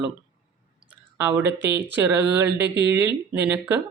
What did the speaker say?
അവിടുത്തെ ചിറകുകളുടെ കീഴിൽ നിനക്ക്.